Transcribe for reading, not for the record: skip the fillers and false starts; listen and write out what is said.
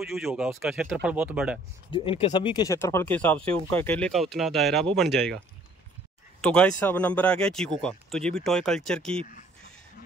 Use होगा, उसका क्षेत्रफल बहुत बड़ा है, जो इनके सभी के क्षेत्रफल के हिसाब से उनका अकेले का उतना दायरा वो बन जाएगा। तो गाइस अब नंबर आ गया चीकू का। तो ये भी टॉय कल्चर की।